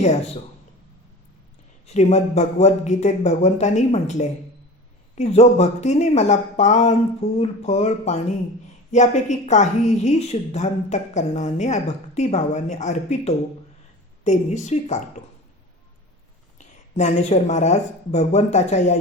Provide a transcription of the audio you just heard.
हे असो. श्रीमद भगवद्गीतेत भगवंतांनी म्हटले की जो भक्तीने मला पान, फूल, फळ, पाणी यापैकी काहीही शुद्धांतःकरणाने भक्तिभावाने अर्पितो ते मी स्वीकारतो. ज्ञानेश्वर महाराज भगवंताच्या या